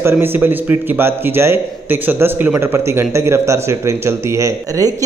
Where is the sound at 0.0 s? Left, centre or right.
Right.